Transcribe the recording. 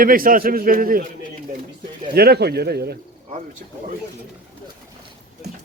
Yemek saatimiz belli değil. Elinden bir söyle. Yere koy, yere yere. Abi çık.